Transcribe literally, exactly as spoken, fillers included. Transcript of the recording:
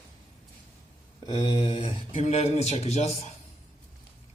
Ee, pimlerini çakacağız.